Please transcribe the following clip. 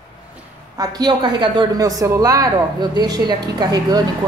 Aqui é o carregador do meu celular, ó. Eu deixo ele aqui carregando enquanto